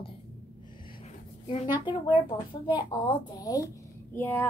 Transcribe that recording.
You're not gonna wear both of it all day? Yeah.